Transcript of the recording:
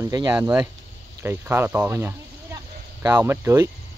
Cái nhà đây, cây khá là to cả nhà, cao 1,5 mét.